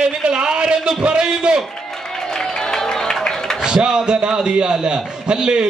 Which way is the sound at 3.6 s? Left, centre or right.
Right.